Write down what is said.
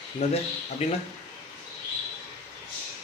என்னது அப்படின்னா?